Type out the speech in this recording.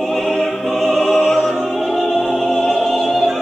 (no speech)